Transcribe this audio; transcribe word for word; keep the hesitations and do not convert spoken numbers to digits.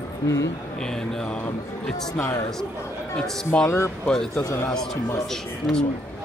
Mm-hmm. And um, it's not as, it's smaller, but it doesn't last too much. That's why.